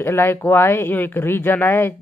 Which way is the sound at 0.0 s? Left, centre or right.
Left.